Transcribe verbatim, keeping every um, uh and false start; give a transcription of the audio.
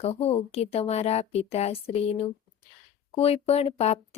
કહો કે તમારા પિતાશ્રીનું કોઈ પણ પાપથી.